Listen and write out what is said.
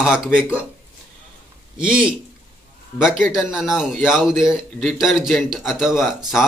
ಹಾಕಬೇಕು. ಈ ಬಕೆಟನ್ನು ನಾವು ಯಾವುದೇ ಡಿಟರ್ಜೆಂಟ್ ಅಥವಾ.